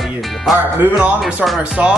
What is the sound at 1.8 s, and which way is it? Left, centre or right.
Speech, centre.